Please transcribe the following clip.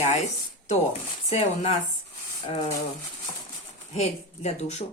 То це у нас гель для душу.